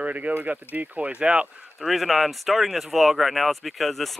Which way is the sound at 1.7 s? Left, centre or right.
Centre.